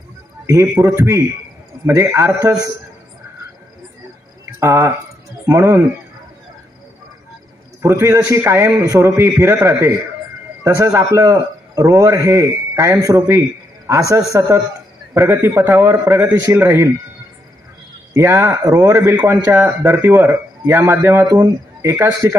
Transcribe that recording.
ही पृथ्वी म्हणजे अर्थच म्हणून पृथ्वी जशी कायमस्वरूपी फिरत राहते, तसंच आपलं रोवर हे कायमस्वरूपी असंच सतत प्रगतीपथावर प्रगतिशील राहील. या रोवर बिल्डकॉनच्या धर्तीवर या माध्यमातून एकाच ठिकाणी.